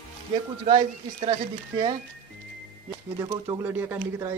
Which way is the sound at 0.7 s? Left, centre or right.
Centre.